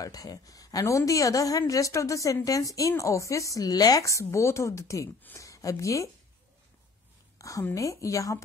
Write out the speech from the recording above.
है। And on the other hand, rest of the sentence in office lacks both of the thing. अब ये हमने यहाँ।